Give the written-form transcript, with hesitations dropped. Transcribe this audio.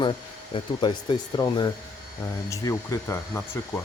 Tutaj z tej strony drzwi ukryte na przykład.